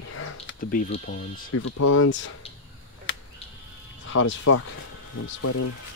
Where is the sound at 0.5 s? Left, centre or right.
Left.